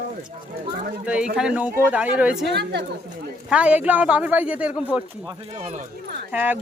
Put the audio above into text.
তো এইখানে নৌকো দাঁড়িয়ে রয়েছে। হ্যাঁ, এগুলো আমার বাপের বাড়ি যেতে এরকম ভর্তি। হ্যাঁ।